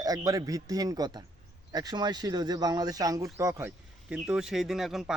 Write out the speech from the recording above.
একবারে ভিত্তিহীন কথা। একসময় ছিল যে বাংলাদেশে আঙ্গুর টক হয়, কিন্তু সেই দিন এখন।